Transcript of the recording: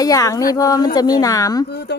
อย่างนี่เพราะว่ามันจะมีหนาม คือตรง